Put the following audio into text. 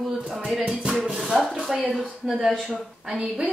Будут, а мои родители уже завтра поедут на дачу. Они и были.